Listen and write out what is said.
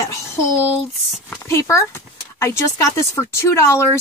That holds paper. I just got this for $2.